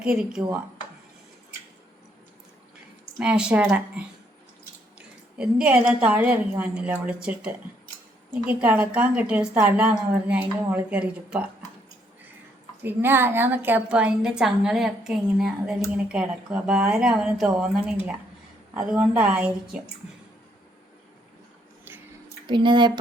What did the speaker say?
ഇരിക്കുക മേശയുടെ. എന്ത് ചെയ്താൽ താഴെ ഇറങ്ങി വന്നില്ല വിളിച്ചിട്ട്. എനിക്ക് കിടക്കാൻ കിട്ടിയ സ്ഥലമാണെന്ന് പറഞ്ഞ് അതിന്റെ മുകളിൽ കയറി ഇരിപ്പാ. പിന്നെ ഞാൻ നോക്കിയപ്പോൾ അതിന്റെ ചങ്ങലയൊക്കെ ഇങ്ങനെ അതിലിങ്ങനെ കിടക്കുക. ഭാരം അവന് തോന്നണില്ല, അതുകൊണ്ടായിരിക്കും. പിന്നെ.